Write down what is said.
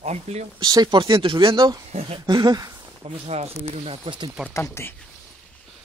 Amplio. 6% y subiendo. Vamos a subir una cuesta importante.